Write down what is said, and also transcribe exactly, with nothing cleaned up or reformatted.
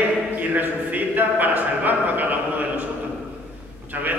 Y resucita para salvarnos a cada uno de nosotros. Muchas veces.